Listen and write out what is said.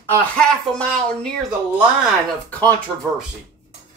A half a mile near the line of controversy.